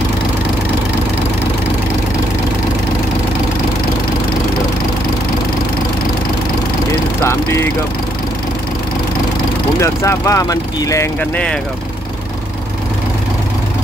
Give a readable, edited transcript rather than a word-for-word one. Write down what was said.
K13D ครับ ผมอยากทราบว่ามันกี่แรงกันแน่ครับ